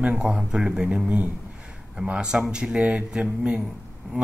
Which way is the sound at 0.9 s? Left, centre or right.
Right.